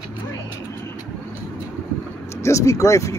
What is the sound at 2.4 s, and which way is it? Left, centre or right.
Speech, left.